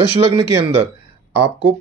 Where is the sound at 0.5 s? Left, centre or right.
Centre.